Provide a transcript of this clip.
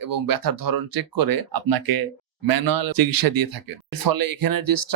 এবং ব্যথার ধরন চেক করে আপনাকে ম্যানুয়াল চিকিৎসা দিয়ে থাকেন। এর ফলে এখানের যে